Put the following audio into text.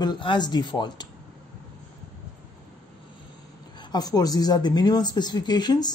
as default. Of course, these are the minimum specifications.